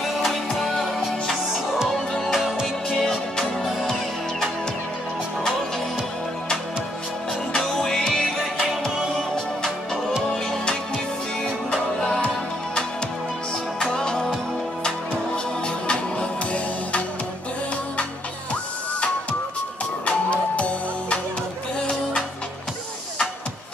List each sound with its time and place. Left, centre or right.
0.0 s music: centre
2.3 s music: centre
2.6 s music: centre
7.5 s music: centre
10.3 s music: centre
13.7 s music: centre
20.1 s music: left